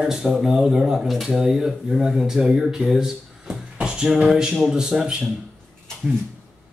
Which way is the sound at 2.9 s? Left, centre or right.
Centre.